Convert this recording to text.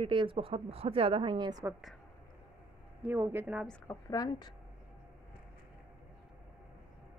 Details बहुत बहुत ज़्यादा हाई हैं इस वक्त। ये हो गया जनाब इसका फ्रंट।